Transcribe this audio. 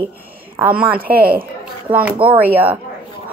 Almonte, Longoria.